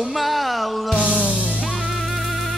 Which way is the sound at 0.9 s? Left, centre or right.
Right.